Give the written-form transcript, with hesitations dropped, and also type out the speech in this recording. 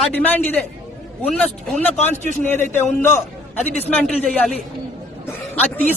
ఆ డిమాండ్ ఇదే, ఉన్న కాన్స్టిట్యూషన్ ఏదైతే ఉందో అది డిస్మాంటిల్ చేయాలి. అది.